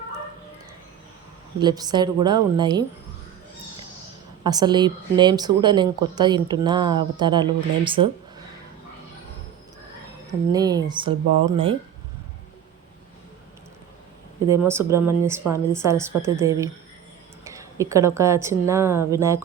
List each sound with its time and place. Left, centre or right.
1.5 s speech: centre
4.4 s speech: centre
10.5 s speech: centre
11.3 s speech: right
11.5 s speech: centre
14.5 s speech: centre